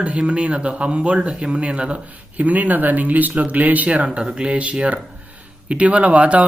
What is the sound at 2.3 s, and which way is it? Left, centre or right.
Speech, right.